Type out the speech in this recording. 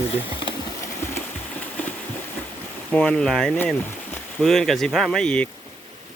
ดิ ม่วนหลายเณร มื้ออื่นก็สิพามาอีก